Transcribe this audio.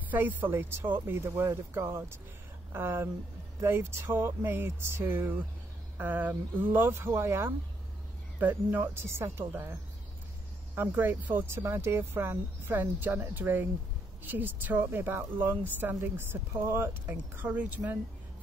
Faithfully taught me the Word of God. They've taught me to love who I am, but not to settle there. I'm grateful to my dear friend Janet Dring. She's taught me about long-standing support, encouragement,